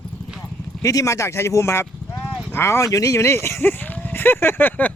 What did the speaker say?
พี่ที่มาจากชัยภูมิครับ เอาอยู่นี่อยู่นี่